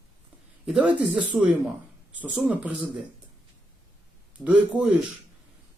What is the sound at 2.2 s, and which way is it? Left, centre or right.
Speech, centre.